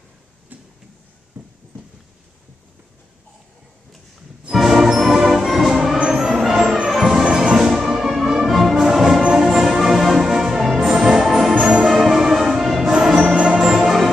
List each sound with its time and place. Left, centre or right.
4.5 s music: centre
8.7 s orchestra: centre
9.4 s music: centre